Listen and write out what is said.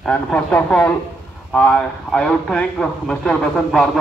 And first of all, I would thank Mr. Basant Bhardwaj.